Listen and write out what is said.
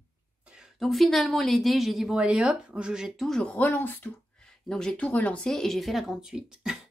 Donc finalement, les dés, j'ai dit, bon allez hop, je jette tout, je relance tout. Donc j'ai tout relancé et j'ai fait la grande suite.